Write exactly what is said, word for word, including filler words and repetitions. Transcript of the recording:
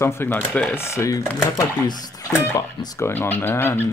Something like this. So you, you have like these three buttons going on there, and